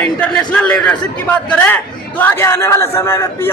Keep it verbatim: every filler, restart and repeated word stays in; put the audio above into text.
International leadership की बात करें तो आगे आने वाले समय में।